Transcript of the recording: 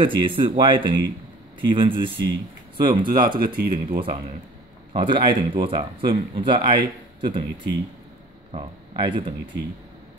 这个解释 y 等于 t 分之 c，所以我们知道这个 t 等于多少呢？好，这个 i 等于多少？所以我们知道 i 就等于 t，好，i 就等于 t。